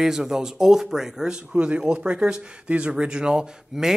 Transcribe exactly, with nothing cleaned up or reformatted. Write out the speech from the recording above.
Of those oath breakers. Who are the oath breakers? These original main.